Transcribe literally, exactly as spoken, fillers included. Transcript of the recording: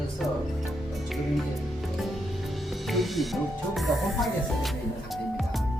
그래서 지금 이제 벽이 전부 다 곰팡이가 써져 있는 상태입니다.